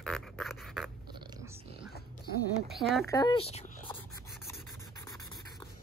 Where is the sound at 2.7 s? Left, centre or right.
Centre.